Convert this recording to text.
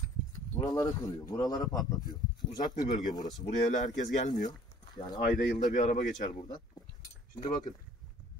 Buraları kırıyor, buraları patlatıyor. Uzak bir bölge burası. Buraya öyle herkes gelmiyor. Yani ayda yılda bir araba geçer buradan. Şimdi bakın.